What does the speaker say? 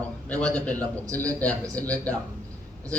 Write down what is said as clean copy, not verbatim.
ไม่ว่าจะเป็นระบบเส้นเลือดแดงหรือเส้นเลือดดำเส้น